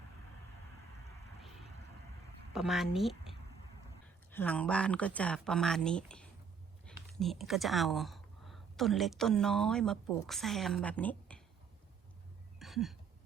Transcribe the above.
ประมาณนี้ หลังบ้านก็จะประมาณนี้ นี่ก็จะเอาต้นเล็กต้นน้อยมาปลูกแซมแบบนี้